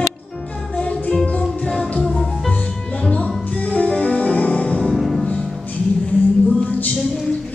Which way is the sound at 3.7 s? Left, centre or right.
Left.